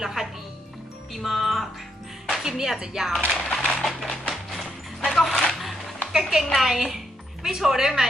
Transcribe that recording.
ราคาดี ดีมาก คลิปนี้อาจจะยาว แล้วก็ กางเกงในไม่โชว์ได้ไหม